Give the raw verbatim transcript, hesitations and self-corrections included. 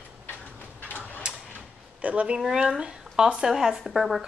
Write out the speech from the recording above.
The living room also has the Berber